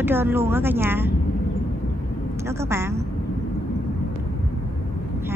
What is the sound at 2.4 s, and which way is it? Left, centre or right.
Speech, centre.